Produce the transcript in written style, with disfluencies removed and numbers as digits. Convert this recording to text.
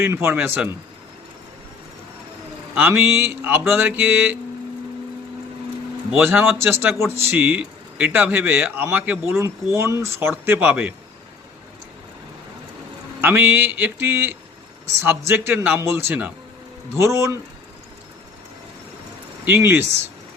Information. আমি আপনাদেরকে বোঝানোর চেষ্টা করছি, এটা ভেবে আমাকে বলুন কোন শর্তে পাবে। আমি একটি সাবজেক্টের নাম বলছি না, ধরুন ইংলিশ।